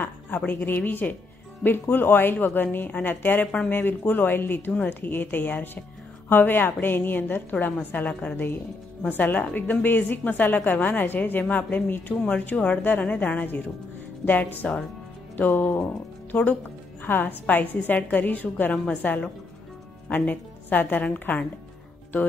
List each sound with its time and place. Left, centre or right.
0.5 s a woman's voice: left